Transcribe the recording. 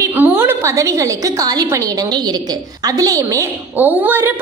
3 பதவிகளுக்கு காலி பணியிடங்கள் இருக்கு. அதுலயுமே ஒவ்வொரு